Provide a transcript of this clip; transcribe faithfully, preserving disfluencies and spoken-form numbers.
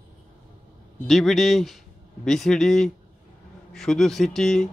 DVD, VCD, শুধু CD.